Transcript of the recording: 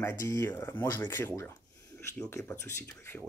M'a dit, moi je veux écrire rouge. Je dis, ok, pas de souci, tu veux écrire rouge.